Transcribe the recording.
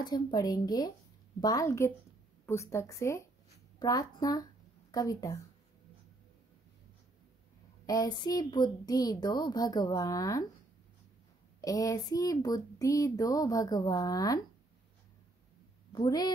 आज हम पढ़ेंगे बाल गीत पुस्तक से प्रार्थना कविता। ऐसी बुद्धि दो भगवान, ऐसी बुद्धि दो भगवान, बुरे।